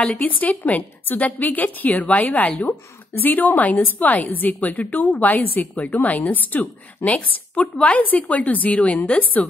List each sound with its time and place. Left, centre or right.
0.2 s a woman's voice: left
7.1 s a woman's voice: left